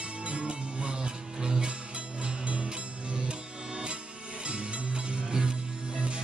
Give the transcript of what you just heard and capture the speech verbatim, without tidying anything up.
(no speech)